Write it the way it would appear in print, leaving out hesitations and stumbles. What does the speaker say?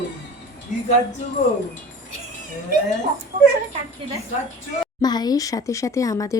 কি খাচ্ছ গো? হ্যাঁ, কি খাচ্ছ? ভাইয়ের সাথে সাথে আমাদের।